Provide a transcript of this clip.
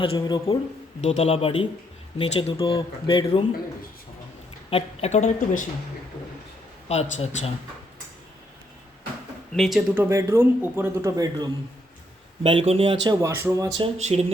জমির ওপর দোতলা বাড়ি, নিচে দুটো বেডরুম। এক কাঠা একটু বেশি। আচ্ছা আচ্ছা। নিচে দুটো বেডরুম, উপরে দুটো বেডরুম, ব্যালকনি আছে, ওয়াশরুম আছে, সিঁড়ি।